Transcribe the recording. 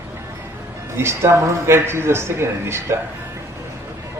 निष्ठा म्हणून काही चीज असते की नाही, निष्ठा.